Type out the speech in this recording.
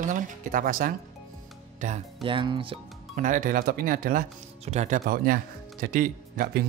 Teman-teman, kita pasang. Dan yang menarik dari laptop ini adalah sudah ada bautnya, jadi nggak bingung.